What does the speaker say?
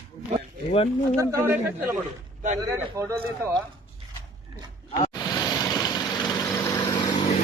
ఫోటోలు తీసావా?